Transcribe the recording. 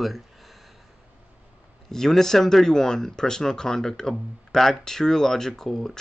Unit 731, Personal Conduct, a bacteriological